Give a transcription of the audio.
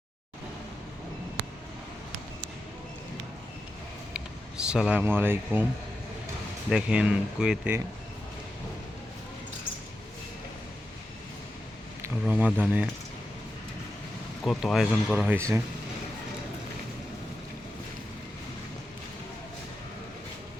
আসসালামু আলাইকুম। দেখেন কুয়েতে রমাদানে কত আয়োজন করা হয়েছে।